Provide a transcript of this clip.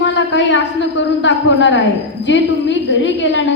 तुम्हाला काही आसनं करून दाखवणार आहे, जे तुम्ही घरी गेल्यानंतर.